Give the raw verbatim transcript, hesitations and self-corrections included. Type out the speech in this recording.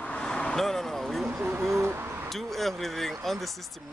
No, no, no. We, we will do everything on the system.